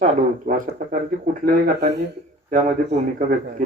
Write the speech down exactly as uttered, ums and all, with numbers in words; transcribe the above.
चालू होतो. अशा प्रकारची कुठल्याही गटाने त्यामध्ये भूमिका व्यक्त केली.